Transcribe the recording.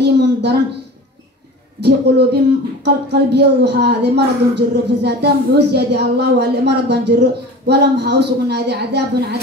Aliimun daran. Fii quluubihim qalbiyadooda waxaa ahaaday maradun jiro. Fazaadahum wuxuu siyaadiyay Allahu Alle maradan jiro. Walahum waxaa u sugnaaday cadaabun.